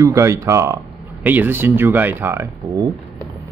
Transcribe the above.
ガイター，哎，也是新旧盖塔哦。